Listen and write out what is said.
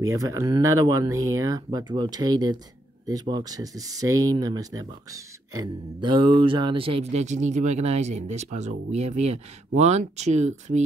We have another one here, but rotated. This box has the same number as that box. And those are the shapes that you need to recognize in this puzzle. We have here 1, 2, 3,